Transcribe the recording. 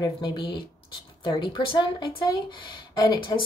Of maybe 30%, I'd say. And it tends